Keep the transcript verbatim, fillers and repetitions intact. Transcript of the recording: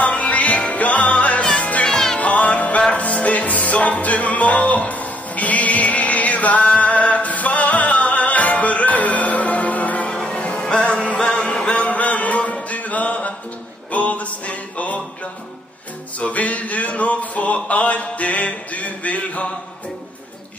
Liker hvis du har vært snill, så du må i hvert fall prøve. Men, men, men, men når du har vært både snill og glad, så vil du nok få alt det du vil ha.